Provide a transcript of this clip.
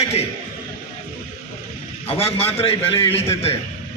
ಹಾಕಿ, ಅವಾಗ ಮಾತ್ರ ಈ ಬೆಲೆ ಇಳಿತೈತೆ.